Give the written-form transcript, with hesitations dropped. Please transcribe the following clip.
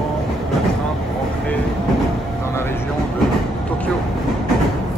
Un train pour rentrer dans la région de Tokyo.